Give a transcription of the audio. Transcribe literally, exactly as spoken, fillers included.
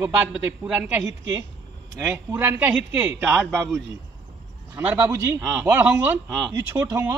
एगो बात बताई, पुरानका हित के हैं? पुरानका हित के? तार बाबूजी। हमार बाबूजी। हाँ। बड़ हवन। हाँ। ई छोट हवन।